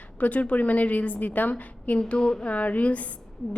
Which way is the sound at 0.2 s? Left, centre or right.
Left.